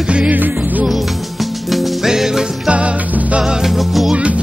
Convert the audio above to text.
Peregrino, pero estás tan oculto.